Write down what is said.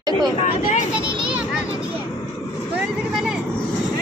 देखो।